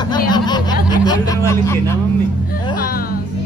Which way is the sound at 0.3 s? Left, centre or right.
Centre.